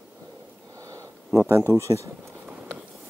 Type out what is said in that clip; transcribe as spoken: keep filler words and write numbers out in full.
No ten to już jest.